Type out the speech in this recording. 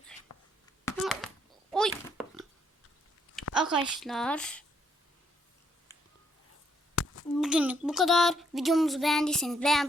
Oy. Arkadaşlar. Bugünlük bu kadar. Videomuzu beğendiyseniz beğen.